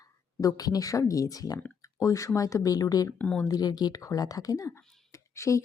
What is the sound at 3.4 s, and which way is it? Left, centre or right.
A woman's voice, left.